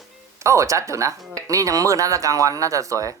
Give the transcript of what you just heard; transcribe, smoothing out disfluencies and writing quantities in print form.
โอ้ชัดอยู่นะ นี่ยังมืดนะแต่กลางวันน่าจะสวย